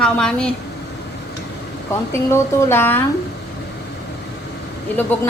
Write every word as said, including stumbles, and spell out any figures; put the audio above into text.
Umami. Konting luto lang. Ilubog.